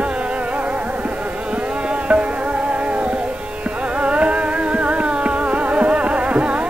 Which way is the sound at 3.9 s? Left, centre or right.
Right.